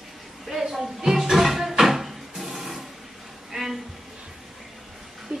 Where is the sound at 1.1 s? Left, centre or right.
Centre.